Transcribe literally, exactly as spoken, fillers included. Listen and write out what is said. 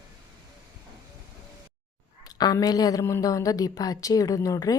ಆಮೇಲೆ ಅದ್ರ ಮುಂದೆ ಒಂದು ದೀಪ ಹಚ್ಚಿ ಇಡೋದು ನೋಡ್ರಿ.